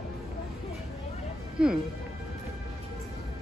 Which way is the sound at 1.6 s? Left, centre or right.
Centre.